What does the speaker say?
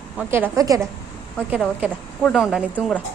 ஓகேடா ஓகேடா ஓகேடா ஓகேடா, கூல் டவுன்டா, நீ தூங்குடா.